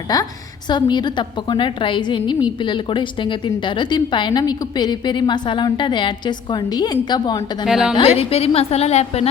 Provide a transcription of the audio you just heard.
So మీరు తప్పకుండా try చేయండి, మీ పిల్లలు కూడా ఇష్టంగా తింటారు. దీనిపైన మీకు పెరి పెరి మసాలా ఉంటే అది యాడ్ చేసుకోండి, ఇంకా బాగుంటుంది. పెరి పెరి మసాలా లేకపోయినా.